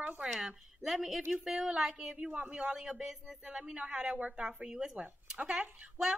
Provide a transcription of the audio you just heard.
Program. Let me, if you feel like, if you want me all in your business, then let me know how that worked out for you as well. Okay? Well,